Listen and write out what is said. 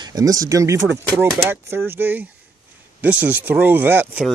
And this is going to be for the Throwback Thursday. This is Throw That Thursday.